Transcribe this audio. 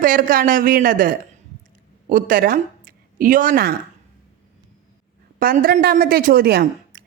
പേർക്കാണ് വീണത്? ഉത്തരം യോന. 12-ാമത്തെ ചോദ്യം.